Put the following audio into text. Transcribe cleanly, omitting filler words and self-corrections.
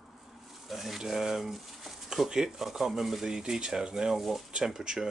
And cook it. I can't remember the details now, what temperature.